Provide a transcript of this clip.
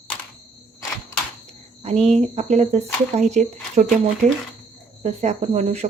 आणि आपल्याला जसे पाहिजेत छोटे मोठे तसे आपण बनवू शकतो.